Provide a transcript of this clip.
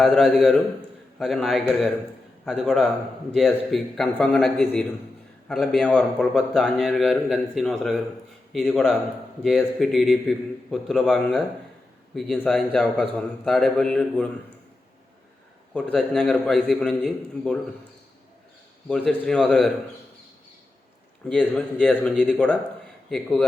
రాజు గారు అలాగే నాయకర్ గారు, అది కూడా జేఎస్పీ కన్ఫామ్గా నగ్గే సీటు. అట్లా భీమవరం పులపర్తి ఆంజనేయులు గారు, గంధి శ్రీనివాసరావు గారు, ఇది కూడా జేఎస్పీ టీడీపీ పొత్తులో భాగంగా విజయం సాధించే అవకాశం ఉంది. తాడేపల్లి కొట్టు సత్యనారాయణ గారు వైసీపీ నుంచి, బొలిశెట్టి శ్రీనివాసరావు గారు జేఎస్ నుంచి, ఇది కూడా ఎక్కువగా.